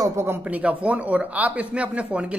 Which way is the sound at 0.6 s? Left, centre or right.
Centre.